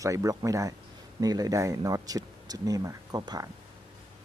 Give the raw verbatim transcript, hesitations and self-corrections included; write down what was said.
ใส่บล็อกไม่ได้ นี่เลยได้น็อตชุดชุดนี้มาก็ผ่าน